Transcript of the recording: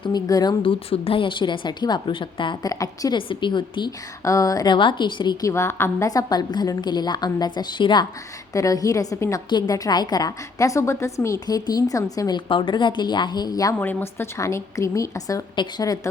तुम्ही गरम दूधसुद्धा या शिऱ्यासाठी वापरू शकता. तर आजची रेसिपी होती रवा केशरी किंवा आंब्याचा पल्प घालून केलेला आंब्याचा शिरा. तर ही रेसिपी नक्की एकदा ट्राय करा. त्यासोबतच मी इथे 3 चमचे मिल्क पावडर घातलेली आहे. यामुळे मस्त छान एक क्रीमी असं टेक्स्चर येतं.